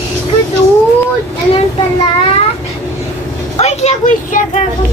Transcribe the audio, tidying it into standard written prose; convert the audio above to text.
Good. Anong pala? Oy, kaya ko siya.